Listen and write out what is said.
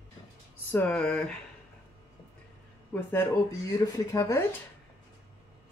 So with that all beautifully covered,